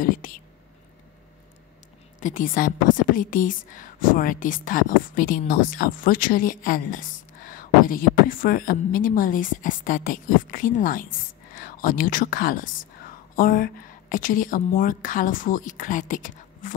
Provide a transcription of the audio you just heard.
The design possibilities for this type of reading notes are virtually endless, whether you prefer a minimalist aesthetic with clean lines or neutral colors, or actually a more colorful eclectic.